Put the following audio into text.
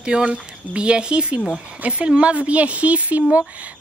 Viejísimo, es el más viejísimo.